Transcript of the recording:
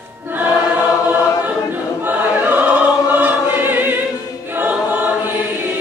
나라와 권능과 영광이 영원히.